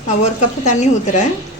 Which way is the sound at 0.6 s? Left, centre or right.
Left.